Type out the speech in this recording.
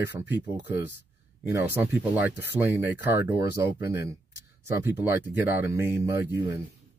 From people because, you know, some people like to fling their car doors open and some people like to get out and mean mug you and